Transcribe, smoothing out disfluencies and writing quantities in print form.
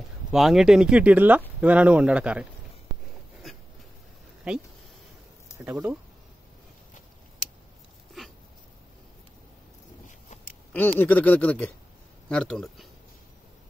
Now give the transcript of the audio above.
വാങ്ങിയിട്ട് എനിക്ക് കിട്ടിയിട്ടില്ല, ഇവനാണ് കൊണ്ടു നടക്കാറ്. നിക്ക് നിക്ക് നിക്ക് നിക്ക്, ഞാൻ എടുത്തോണ്ട്.